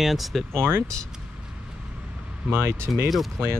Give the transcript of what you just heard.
Plants that aren't. My tomato plants.